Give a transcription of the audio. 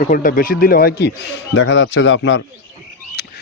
খোলটা বেশি দিলে হয় কি, দেখা যাচ্ছে যে আপনার